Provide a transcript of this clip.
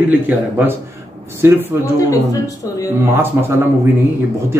लेके आ रहा है, बस सिर्फ जो मास मसाला मूवी नहीं, ये बहुत ही।